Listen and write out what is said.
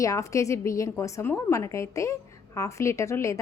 ఈ half KG బియ్యం కోసము మనకైతే హాఫ్ లీటరు లేదా